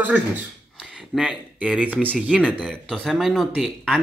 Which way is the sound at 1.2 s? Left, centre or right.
Centre.